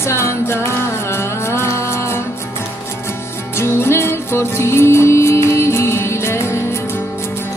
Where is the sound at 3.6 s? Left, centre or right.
Left.